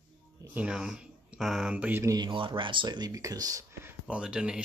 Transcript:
You know, but he's been eating a lot of rats lately because of all the donations.